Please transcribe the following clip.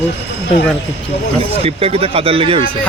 Driver কিচ্ছু। স্লিপটা কিতা কাদার লেগে হয়েছে?